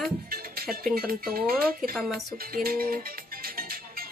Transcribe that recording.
Headpin pentul, kita masukin.